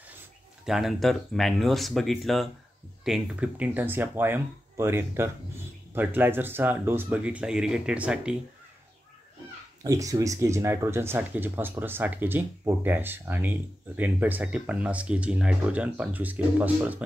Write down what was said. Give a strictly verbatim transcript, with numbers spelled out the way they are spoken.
त्यानंतर मॅन्युअर्स बघितलं, ten to fifteen tons F Y M per hectare. फर्टिलायझरचा dose बघितला इरिगेटेडसाठी एकशे वीस के जी नायट्रोजन, साठ के जी फॉस्फरस, साठ के जी पोटॅश आणि रेनफेडसाठी पन्नास के जी नायट्रोजन, पंचवीस किलो फॉस्फरस.